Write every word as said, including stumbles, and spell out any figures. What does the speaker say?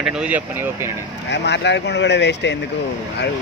అంటే నువ్వు చెప్పు నీ ఒపీనియన్. మాట్లాడకుండా కూడా వేస్ట్ ఎందుకు.